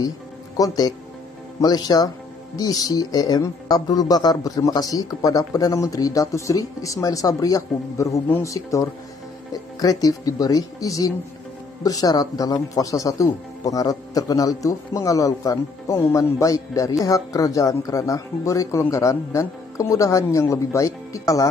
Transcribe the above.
Kontak Malaysia DCAM Abdul Bakar berterima kasih kepada Perdana Menteri Datuk Seri Ismail Sabri Yaakob berhubung sektor kreatif diberi izin bersyarat dalam fasa 1. Pengarah terkenal itu mengalu-alukan pengumuman baik dari pihak kerajaan kerana memberi kelonggaran dan kemudahan yang lebih baik dikala.